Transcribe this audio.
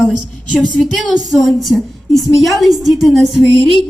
Щоб світило сонце і сміялись діти на своїй рідній.